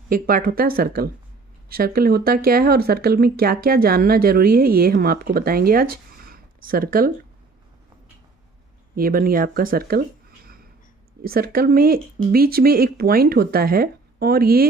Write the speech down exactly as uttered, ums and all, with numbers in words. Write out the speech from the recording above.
एक पार्ट होता है सर्कल। सर्कल होता क्या है और सर्कल में क्या क्या जानना जरूरी है, ये हम आपको बताएंगे आज। सर्कल ये बन गया आपका सर्कल। सर्कल में बीच में एक पॉइंट होता है और ये।